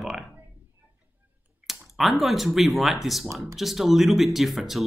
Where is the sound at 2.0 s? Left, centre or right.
Centre.